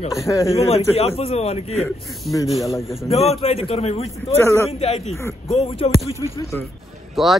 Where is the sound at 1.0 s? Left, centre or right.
Left.